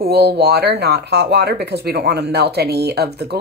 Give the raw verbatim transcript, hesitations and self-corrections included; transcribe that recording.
Cool water, not hot water, because we don't want to melt any of the glue.